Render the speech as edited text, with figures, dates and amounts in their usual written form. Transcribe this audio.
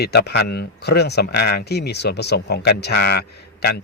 ลิตภัณฑ์เครื่องสำอางที่มีส่วนผสมของกัญชา